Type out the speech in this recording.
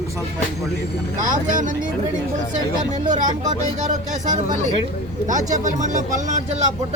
Kavya Nandi breeding bull centre Nellore Ramakotaiah గారు, కేసానుపల్లి, దాచేపల్లి మండలం, పల్నాడు జిల్లా. బుడ్డ.